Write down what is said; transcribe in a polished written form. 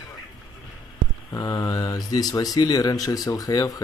Здесь Василий, РН6ЛХФ.